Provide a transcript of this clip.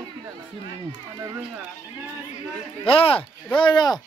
दे दे।